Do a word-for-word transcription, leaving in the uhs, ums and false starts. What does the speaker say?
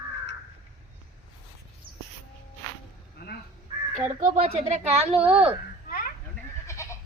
కడుక్కోపో చంద్ర కాళ్ళు.